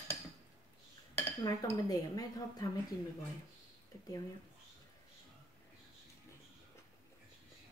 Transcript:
สมัยตอนเป็นเด็กแม่ชอบทำให้กินบ่อยๆก๋วยเตี๋ยวเนี่ย